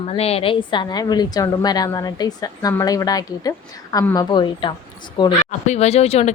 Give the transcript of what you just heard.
അമ്മ നേരെ ഇസാനെ വിളിച്ചോണ്ടും വരാമെന്ന് പറഞ്ഞിട്ട് നമ്മളെ ഇവിടെ ആക്കിയിട്ട് അമ്മ പോയിട്ടോ സ്കൂളിൽ. അപ്പോൾ ഇവ ചോദിച്ചുകൊണ്ട്.